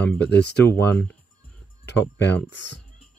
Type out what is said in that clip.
But there's still one top bounce.